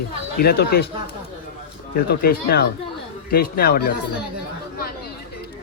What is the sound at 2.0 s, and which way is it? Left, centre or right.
Speech, left.